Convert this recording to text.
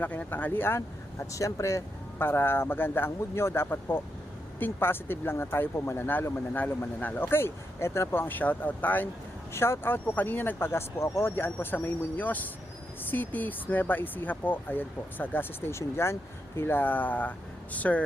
Na kayo ng tanghalian. At syempre, para maganda ang mood nyo, dapat po think positive lang na tayo po mananalo, mananalo, mananalo. Okay, eto na po ang shout out time. Shout out po kanina, nagpagas po ako diyan po sa May Muñoz City, Nueva Ecija po. Ayan po, sa gas station dyan, kila Sir